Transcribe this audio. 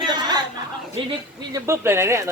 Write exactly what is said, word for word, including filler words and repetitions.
นี่นี่นี่จะบึ้บเลยนะเนี่ย